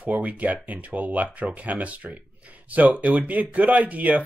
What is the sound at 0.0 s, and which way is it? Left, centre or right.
Speech, right.